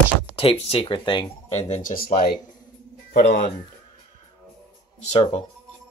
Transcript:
tape secret thing and then just like put on circle.